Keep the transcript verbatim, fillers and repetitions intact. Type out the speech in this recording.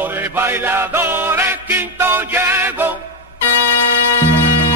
Bailadores, quinto llego.